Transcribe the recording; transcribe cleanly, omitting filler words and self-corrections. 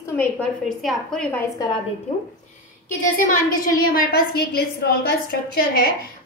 तो मैं एक बार फिर से आपको रिवाइज करा देती हूँ कि जैसे मान के चलिए हमारे पास ये ग्लिसरॉल का स्ट्रक्चर है।